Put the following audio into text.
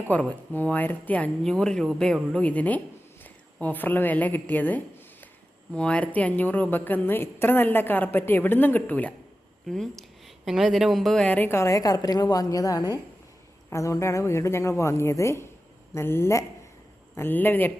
കുറവ്, 3500 രൂപയുള്ളൂ ഇതിന് ഓഫറിൽ വില കിട്ടിയത്. 3500 രൂപക്കൊന്ന് ഇത്ര നല്ല കാർപ്പറ്റ് എവിടുന്നും കിട്ടൂല. ഞങ്ങൾ ഇതിന് മുമ്പ് വേറെ കുറേ കാർപ്പറ്റുകൾ വാങ്ങിയതാണ്, അതുകൊണ്ടാണ് വീണ്ടും ഞങ്ങൾ വാങ്ങിയത്. നല്ല നല്ല.